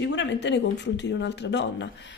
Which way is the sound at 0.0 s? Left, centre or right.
Left.